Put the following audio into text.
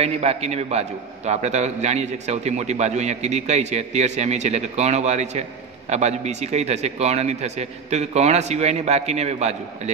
બાકીની બે બાજુ, તો આપણે તો જાણીએ છીએ કે સૌથી મોટી બાજુ અહીંયા કીધી કઈ છે? 13 સેમી છે, એટલે કે કર્ણવાળી છે. આ બાજુ બીસી કઈ થશે? કર્ણની થશે. તો કે કર્ણ સિવાયની બાકીની બે બાજુ, એટલે.